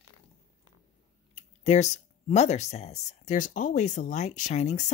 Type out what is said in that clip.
Mother says, there's always a light shining.